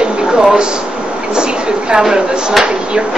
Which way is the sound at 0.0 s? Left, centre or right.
Centre.